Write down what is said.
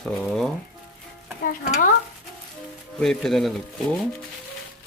그래서 싸서 프라이팬에 넣고.